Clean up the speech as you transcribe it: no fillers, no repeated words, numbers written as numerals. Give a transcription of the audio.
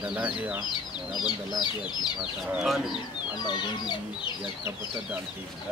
Da lahiya da abin da lafiya ke fata. Allah Ubangiji ya tabbatar da alheri.